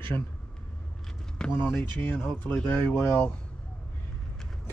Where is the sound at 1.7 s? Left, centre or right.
Centre.